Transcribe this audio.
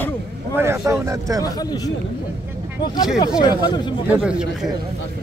هما اللي عطاونا الثمن. شيل شيل، لاباس بخير.